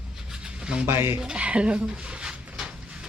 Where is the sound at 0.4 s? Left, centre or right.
Right.